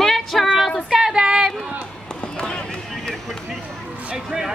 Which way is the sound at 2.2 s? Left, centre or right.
Centre.